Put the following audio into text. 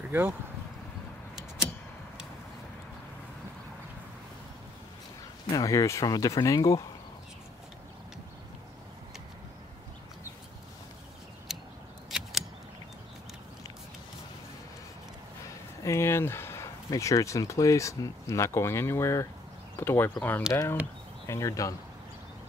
There we go. Now here's from a different angle. And make sure it's in place, not going anywhere. Put the wiper arm down and you're done.